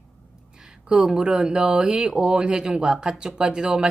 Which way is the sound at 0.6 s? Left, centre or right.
Centre.